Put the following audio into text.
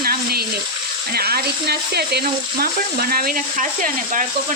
નામ નહીં લે. અને આ રીતના છે તેનો ઉપમા પણ બનાવીને ખાશે અને બાળકો પણ.